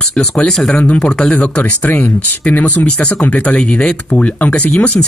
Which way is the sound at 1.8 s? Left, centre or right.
Left.